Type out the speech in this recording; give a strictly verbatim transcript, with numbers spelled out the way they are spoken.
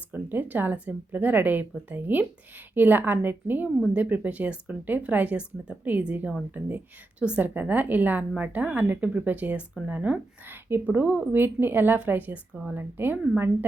చేసుకుంటే చాలా సింపుల్గా రెడీ అయిపోతాయి. ఇలా అన్నిటినీ ముందే ప్రిపేర్ చేసుకుంటే ఫ్రై చేసుకునేటప్పుడు ఈజీగా ఉంటుంది. చూసారు కదా, ఇలా అన్నమాట అన్నిటిని ప్రిపేర్ చేసుకున్నాను. ఇప్పుడు వీటిని ఎలా ఫ్రై చేసుకోవాలంటే మంట.